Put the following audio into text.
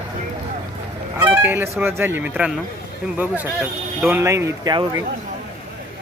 आवक यायला सुरुवात झाली मित्रांनो, तुम्ही बघू शकता, दोन लाईन इतकी आवक आहे.